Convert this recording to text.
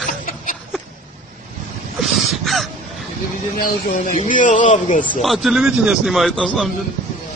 А телевидение снимает на самом деле.